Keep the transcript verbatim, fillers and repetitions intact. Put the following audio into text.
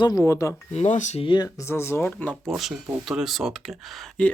Завода у нас є зазор на поршень півтори сотки. І